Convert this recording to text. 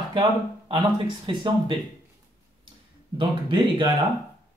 Remarquable à notre expression B. Donc B égale à